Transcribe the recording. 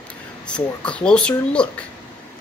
For a closer look.